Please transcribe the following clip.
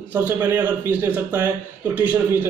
सबसे पहले अगर फीस ले सकता है तो ट्यूशन फीस।